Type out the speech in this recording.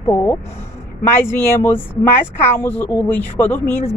Mas viemos mais calmos, o Luiz ficou dormindo, os